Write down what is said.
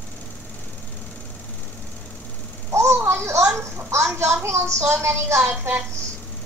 Oh, I'm jumping on so many that I press.